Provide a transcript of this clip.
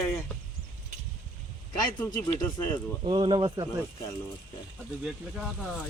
काय तुमची भेटच नाही होत बुवा. हो, नमस्कार साहेब. नमस्कार नमस्कार. आता भेटलं का आता?